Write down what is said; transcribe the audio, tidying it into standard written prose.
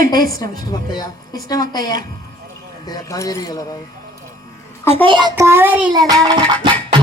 అంటే ఇష్టం. ఇష్టం అక్కయ్య. ఇష్టం అక్కయ్య. అక్కయ్య కావేరి ఎలా రావు. అక్కయ్య కావేరి ఇలా రావే.